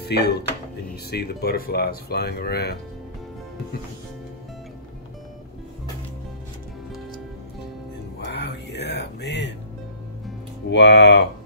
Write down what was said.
Field and you see the butterflies flying around. And wow, yeah, man. Wow.